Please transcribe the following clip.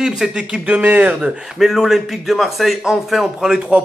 Cette équipe de merde. Mais l'Olympique de Marseille, enfin, on prend les 3